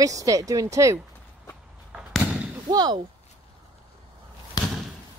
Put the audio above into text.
Risked it doing two. Whoa!